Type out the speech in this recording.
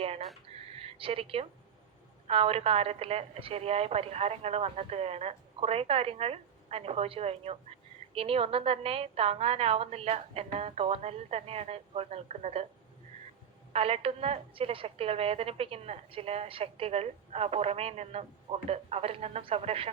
ശരിക്കും ആ ഒരു കാര്യത്തിൽ ശരിയായ പരിഹാരങ്ങൾ വന്നെത്തുകയാണ്. കുറേ കാര്യങ്ങൾ അനുഭവിച്ചു കഴിഞ്ഞു. ഇനി ഒന്നും തന്നെ താങ്ങാനാവുന്നില്ല എന്ന തോന്നലിൽ തന്നെയാണ് ഇപ്പോൾ നിൽക്കുന്നത്. അലട്ടുന്ന ചില ശക്തികൾ, വേദനിപ്പിക്കുന്ന ചില ശക്തികൾ പുറമേ നിന്നും ഉണ്ട്. അവരിൽ നിന്നും സംരക്ഷണം.